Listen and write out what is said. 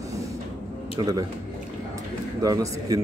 കണ്ടല്ലേ, ഇതാണ് സ്കിൻ.